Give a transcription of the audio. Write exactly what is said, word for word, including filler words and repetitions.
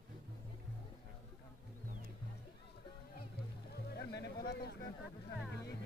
यार मैंने बोला था उसका फोटो उठाने के लिए।